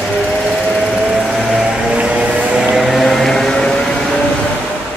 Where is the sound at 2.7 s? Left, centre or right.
Centre.